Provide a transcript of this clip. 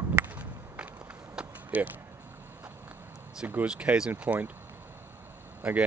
Here. It's a good case in point. Again.